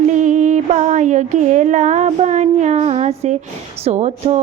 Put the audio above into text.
By ગેલા બન્યા છે. ચોથો.